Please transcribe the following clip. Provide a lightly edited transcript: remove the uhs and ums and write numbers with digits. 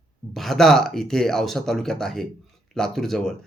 भादा इथे औसा तालुक्यात आहे, लातूरजवळ.